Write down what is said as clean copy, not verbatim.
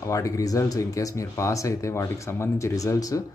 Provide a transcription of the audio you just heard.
వాటికి results in case మీరు pass అయితే వాటికి సంబంధించి రిజల్ట్స్.